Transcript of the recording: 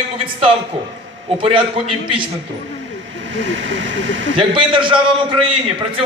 У відставку у порядку імпічменту. Якби держава в Україні працювала